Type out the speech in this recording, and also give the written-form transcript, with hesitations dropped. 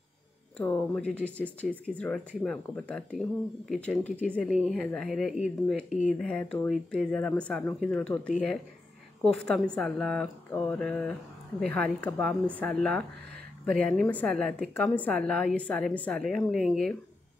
तो मुझे जिस जिस चीज़ की ज़रूरत थी मैं आपको बताती हूँ। किचन की चीज़ें ली हैं, ज़ाहिर है ईद में, ईद है तो ईद पे ज़्यादा मसालों की ज़रूरत होती है। कोफ्ता मसाला और बिहारी कबाब मसाला, बिरयानी मसाला, टिक्का मसाला, ये सारे मसाले हम लेंगे।